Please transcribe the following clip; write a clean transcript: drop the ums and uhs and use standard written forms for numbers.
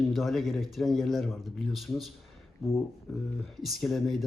Müdahale gerektiren yerler vardı biliyorsunuz. Bu İskele Meydanı.